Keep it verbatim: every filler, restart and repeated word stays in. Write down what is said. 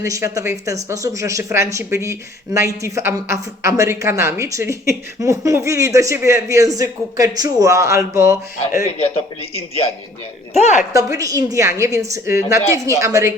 Światowej w ten sposób, że szyfranci byli native Am- Af- Amerykanami, czyli mówili do siebie w języku Quechua albo... A nie, nie, to byli Indianie. Nie, nie. Tak, to byli Indianie, więc natywni Amerykanie.